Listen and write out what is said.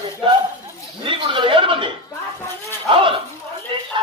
నీ కొడుకులు 7 మంది. అవును.